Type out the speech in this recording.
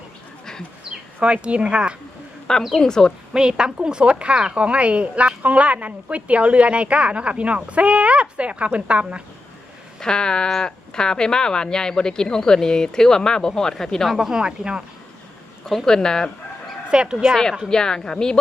คอยกินค่ะ ตำกุ้งสด มีตำกุ้งสดค่ะ ของไอ้ร้านของร้านนั่นก๋วยเตี๋ยวเรือไนก้าเนาะค่ะพี่น้องแซ่บแซ่บค่ะเพิ่นตำนะ ถ้าไผมาหวานใหญ่บ่ได้กินของเพิ่นนี่ถือว่ามาบ่ฮอดค่ะพี่น้อง มาบ่ฮอดพี่น้อง ของเพิ่นน่ะ แซ่บทุกอย่างค่ะ แซ่บทุกอย่างค่ะ มี